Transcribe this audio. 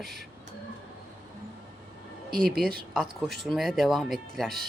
İyi bir at koşturmaya devam ettiler.